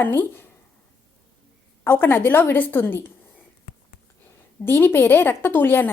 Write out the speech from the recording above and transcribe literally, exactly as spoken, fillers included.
ఒక నదిలో విడుస్తుంది. దీని పేరే రక్తతుల్య నది.